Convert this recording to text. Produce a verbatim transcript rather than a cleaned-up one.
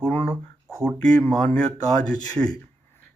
સંપૂર્ણ ખોટી માન્યતા જ છે.